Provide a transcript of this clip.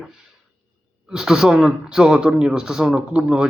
Стосовно цього турніру, стосовно клубного.